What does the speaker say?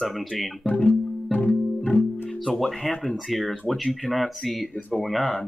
17. So what happens here is what you cannot see is going on.